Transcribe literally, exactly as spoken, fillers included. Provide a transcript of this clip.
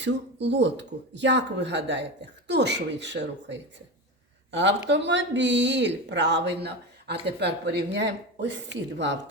Цю лодку. Як ви гадаєте, хто швидше рухається? Автомобіль, правильно. А тепер порівняємо ось ці два.